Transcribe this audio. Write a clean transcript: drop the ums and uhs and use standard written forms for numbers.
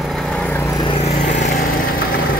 (no speech)